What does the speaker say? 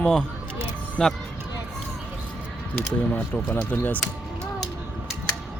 Mo. Yes. Nak. Yes. Dito yung mga tropa natin, guys.